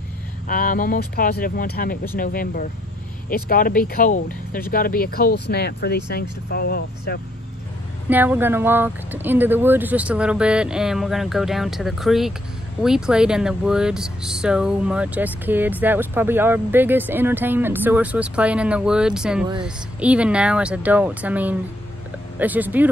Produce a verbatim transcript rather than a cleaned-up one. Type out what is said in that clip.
I'm almost positive one time it was November. It's gotta be cold. There's gotta be a cold snap for these things to fall off. So now we're gonna walk into the woods just a little bit, and we're gonna go down to the creek. We played in the woods so much as kids. That was probably our biggest entertainment mm-hmm. source, was playing in the woods. And even now as adults, I mean, it's just beautiful.